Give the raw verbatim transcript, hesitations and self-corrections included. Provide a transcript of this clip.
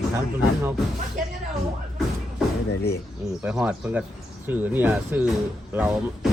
ทางตัวนี้เฮา ได้ได้เลข อืมไปฮอดเพิ่นก็ซื้อเนี่ยซื้อเรา